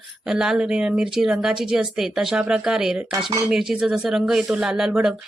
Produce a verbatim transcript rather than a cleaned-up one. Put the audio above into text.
लाल मिरची रंगाची जी असते तशा प्रकारे काश्मीरी मिरचीचा जसं रंग येतो लाल लाल भडक.